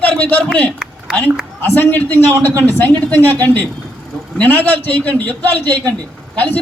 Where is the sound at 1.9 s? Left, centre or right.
Left.